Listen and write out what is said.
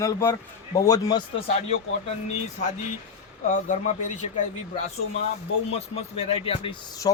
પર બહુ જ મસ્ત સાડીઓ, કોટનની સાદી, ઘરમાં પહેરી શકાય એવી બ્રાસોમાં બહુ મસ્ત મસ્ત વેરાયટી આપણી શોપ.